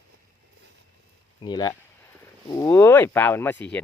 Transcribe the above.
นี่แหละ โอ้ยปลามันมาสิเห็น